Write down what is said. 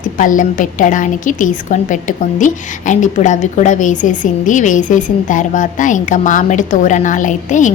పళ్ళెం పెట్టడానికి తీసుకొని పెట్టుకుంది. అండ్ ఇప్పుడు అవి కూడా వేసేసింది. వేసేసిన తర్వాత ఇంకా మామిడి తోరణాలు అయితే.